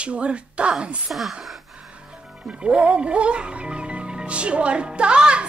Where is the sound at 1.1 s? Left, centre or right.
Centre.